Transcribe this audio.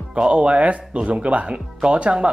Có OIS đồ dùng cơ bản, có trang.